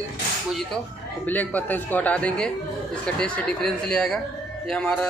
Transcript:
Mojito तो black पत्ता इसको हटा देंगे, इसका टेस्ट डिफरेंस ले आएगा। ये हमारा।